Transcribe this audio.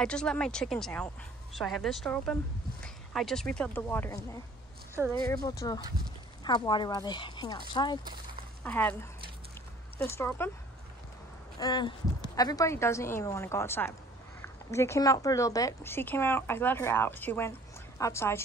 I just let my chickens out. So I have this door open. I just refilled the water in there. So they're able to have water while they hang outside. I have this door open. And everybody doesn't even want to go outside. They came out for a little bit. She came out. I let her out. She went outside.